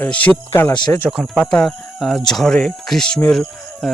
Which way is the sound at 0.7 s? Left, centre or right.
Left.